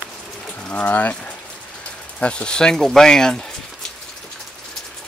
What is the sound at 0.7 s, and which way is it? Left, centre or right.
Speech, left.